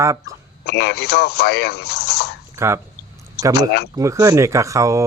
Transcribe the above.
บ เออ ที่โทรไปอั่น ครับ ก็มื้อคืนนี่ก็เข้า